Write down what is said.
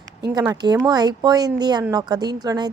ఇంకా నాకేమో అయిపోయింది అన్న ఒక దీంట్లోనే.